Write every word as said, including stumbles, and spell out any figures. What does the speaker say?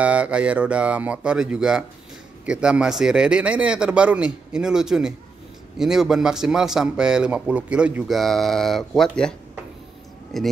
kayak roda motor juga kita masih ready. Nah, ini yang terbaru nih, ini lucu nih. Ini beban maksimal sampai lima puluh kilo juga kuat ya. Ini.